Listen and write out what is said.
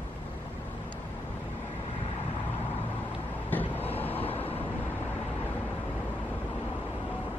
(no speech)